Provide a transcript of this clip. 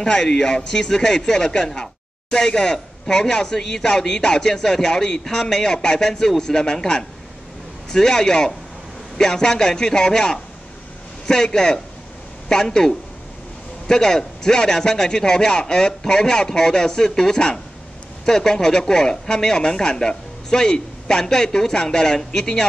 态旅游其实可以做得更好。这个投票是依照离岛建设条例，它没有50%的门槛，只要有2、3个人去投票，这个反赌，这个只要2、3个人去投票，而投票投的是赌场，这个公投就过了，它没有门槛的。所以反对赌场的人一定要。